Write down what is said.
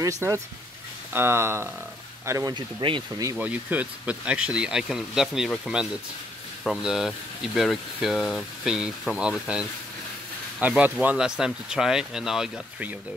Serious note, I don't want you to bring it for me. Well, you could, but actually I can definitely recommend it from the Iberic thingy from Albert Heijn. I bought one last time to try, and now I got three of those.